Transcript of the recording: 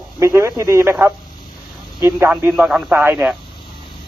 มีชีวิตที่ดีไหมครับ กินกลางดินนอนกลางทรายเนี่ย